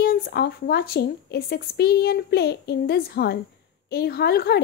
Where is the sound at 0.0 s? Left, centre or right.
Left.